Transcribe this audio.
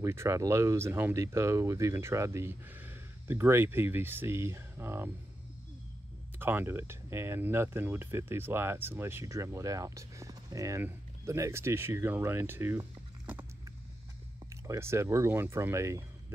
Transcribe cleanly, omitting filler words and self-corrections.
We've tried Lowe's and Home Depot. We've even tried the gray PVC conduit, and nothing would fit these lights unless you Dremel it out. And the next issue you're going to run into, like I said, we're going from a